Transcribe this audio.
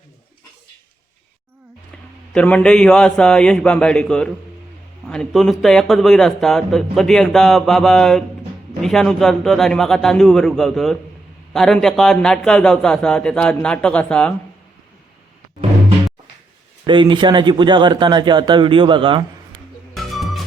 तर मंडळी, ह्यो असा यश बांबार्डेकर आणि तो नुसता एकच बघित असता. तर कधी एकदा बाबा निशान उचलतात आणि माका तांदूळ भरूक गावतात, कारण त्याका आज नाटकाक जावचा असा, त्याचा आज नाटक असा. तर निशाणाची पूजा करतानाचे आता व्हिडिओ बघा.